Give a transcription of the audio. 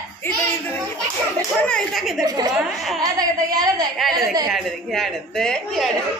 ଇଟା, ଇଟା, ଦେଖ ନା, ଇଟାକେ ଦେଖ। ଏ ଦେଖ, ଦେଖ, ଇଆଡ଼େ ଦେଖ, ଇଆଡ଼େ ଦେଖ, ଇଆଡ଼େ ଦେଖ, ଇଆଡ଼େ ଦେଖ, ଇଆଡ଼େ।